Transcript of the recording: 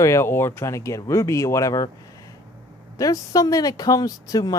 Or trying to get Ruby or whatever, there's something that comes to my